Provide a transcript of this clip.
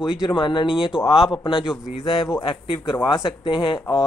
कोई जुर्माना नहीं है। तो आप अपना जो वीज़ा है वो एक्टिव करवा सकते हैं। और।